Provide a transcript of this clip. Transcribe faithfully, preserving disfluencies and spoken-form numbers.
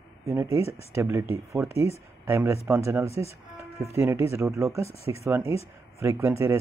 Unit is stability. Fourth is time response analysis. Fifth unit is root locus. Sixth one is frequency.